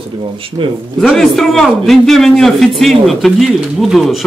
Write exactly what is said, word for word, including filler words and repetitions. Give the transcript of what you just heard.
Сергій Іванович, ми вручили, Зареєстрував, дійде мені офіційно, тоді буду.